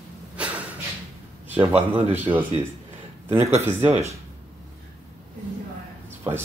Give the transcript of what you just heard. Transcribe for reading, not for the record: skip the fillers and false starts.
Еще банан решила съесть. Ты мне кофе сделаешь? Сделаю. Спасибо.